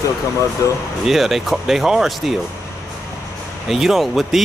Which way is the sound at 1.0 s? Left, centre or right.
Centre.